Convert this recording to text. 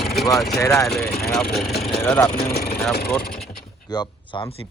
ถือว่าใช้ได้เลยนะครับผมในระดับหนึ่งนะครับรถ เกือบ 30